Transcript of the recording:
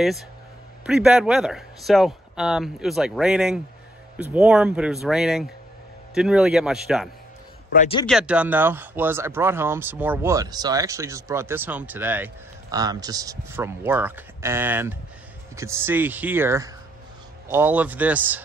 Pretty bad weather. So it was like raining. It was warm, but it was raining. Didn't really get much done. What I did get done though was I brought home some more wood. So I actually just brought this home today, just from work. And you could see here, all of this.